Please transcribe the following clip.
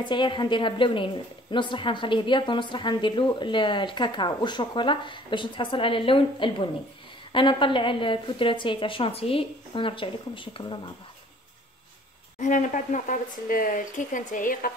تاعي راح نديرها بلونين، نص راح نخليه أبيض ونص راح ندير له الكاكاو والشوكولا باش نتحصل على اللون البني. أنا نطلع البودره تاعي تاع شونتي ونرجع لكم باش نكملوا مع بعض. هنا أنا بعد ما طابت الكيكه نتاعي.